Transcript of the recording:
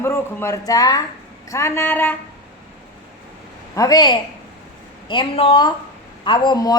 જમરૂખ મરચા ખાનારા. હવે એમનો આવો.